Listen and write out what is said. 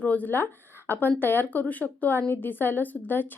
रोजला आपण तयार करू शकतो आणि दिसायलासुद्धा.